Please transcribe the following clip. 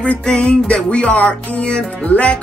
Everything that we are in lack.